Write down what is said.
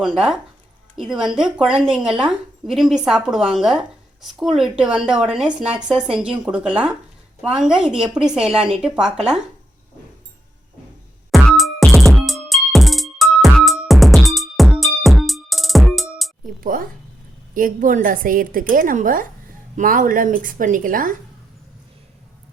போண்டா இது வந்து குழந்தைங்கள்லாம் விரும்பி சாப்பிடுவாங்க. ஸ்கூல் விட்டு வந்த உடனே ஸ்நாக்ஸாக செஞ்சும் கொடுக்கலாம். வாங்க இது எப்படி செய்யலான்னுட்டு பார்க்கலாம். இப்போது எக் போண்டா செய்கிறதுக்கு நம்ம மாவில் மிக்ஸ் பண்ணிக்கலாம்.